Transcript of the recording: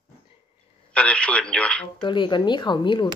ก็ได้ฟื้นอยู่ ตัวเลขมันมีเข้ามีหลุด